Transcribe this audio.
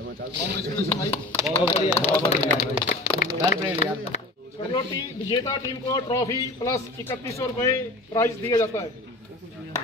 Congratulation भाई, बहुत बढ़िया। करलोटी विजेता टीम को ट्रॉफी प्लस 3100 रुपये प्राइज दिया जाता है।